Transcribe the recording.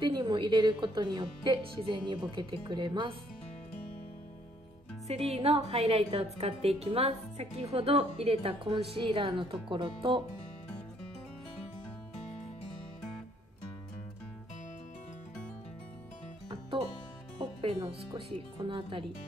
手にも入れることによって自然にボケてくれます。3のハイライトを使っていきます。先ほど入れたコンシーラーのところと、あとほっぺの少しこの辺り。